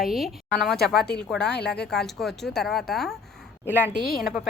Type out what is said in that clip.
మనము చపాతీలు కూడా ఇలాగే కాల్చుకోవచ్చు. తర్వాత ఇలాంటి ఇనప.